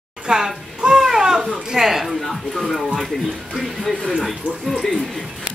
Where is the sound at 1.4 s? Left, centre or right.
Right.